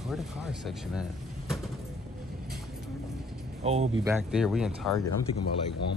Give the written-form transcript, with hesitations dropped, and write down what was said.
Where the car section at? Oh, we'll be back there. We in Target. I'm thinking about like Walmart.